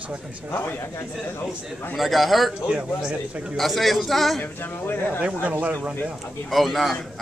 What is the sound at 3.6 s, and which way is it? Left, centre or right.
Speech, centre.